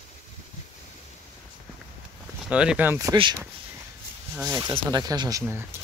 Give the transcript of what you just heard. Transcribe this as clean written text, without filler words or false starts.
Leute, wir haben Fisch. Ah, jetzt erstmal der Kescher schnell.